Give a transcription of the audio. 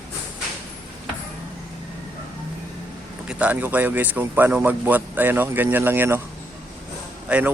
Pakitaan ko kayo guys kung paano magbuhat. Ayan o, ganyan lang yan o. Ayan o.